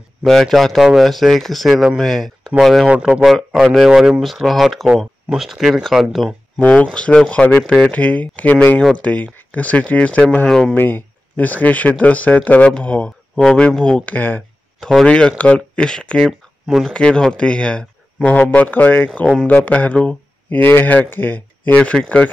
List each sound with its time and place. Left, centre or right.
0.2 s speech: centre
2.9 s speech: centre
3.6 s speech: centre
6.7 s speech: centre
10.7 s speech: left
14.8 s speech: centre
15.0 s speech: centre
16.2 s speech: centre
16.9 s speech: centre
20.4 s speech: left
21.7 s speech: centre